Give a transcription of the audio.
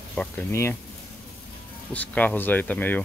Bacaninha. Os carros aí tá meio